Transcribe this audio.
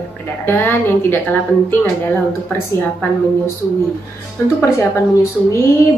Perdarahan. Dan yang tidak kalah penting adalah untuk persiapan menyusui. Untuk persiapan menyusui,